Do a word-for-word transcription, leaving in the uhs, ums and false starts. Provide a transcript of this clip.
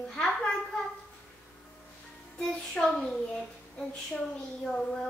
You have Minecraft? Just show me it and show me your world.